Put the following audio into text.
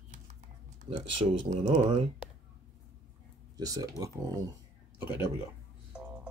Not sure what's going on. Just said welcome. Okay, there we go.